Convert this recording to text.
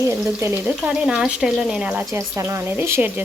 ఎందుకు తెలియదు, కానీ నా స్టైల్లో నేను ఎలా చేస్తాను అనేది షేర్.